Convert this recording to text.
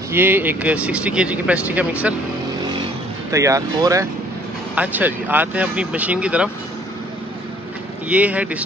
ये एक 60 kg capacity का मिक्सर तैयार हो रहा है। अच्छा जी, आते हैं अपनी मशीन की तरफ। ये है।